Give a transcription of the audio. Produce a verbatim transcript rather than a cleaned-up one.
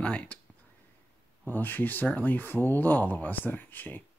Night. Well, she certainly fooled all of us, didn't she?